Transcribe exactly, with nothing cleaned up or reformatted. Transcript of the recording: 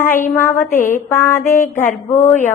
హైమావతే పాదే గర్భోయం.